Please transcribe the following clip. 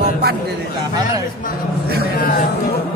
Pan jadi.